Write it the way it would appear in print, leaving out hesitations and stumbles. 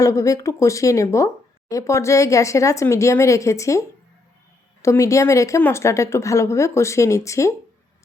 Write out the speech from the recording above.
ভালোভাবে একটু কষিয়ে নেব। এ পর্যায়ে গ্যাসের আঁচ মিডিয়ামে রেখেছি। তো মিডিয়ামে রেখে মশলাটা একটু ভালোভাবে কষিয়ে নিচ্ছি।